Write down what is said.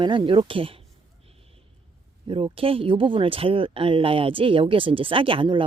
요렇게 이 부분을 잘라야지 여기에서 이제 싹이 안 올라.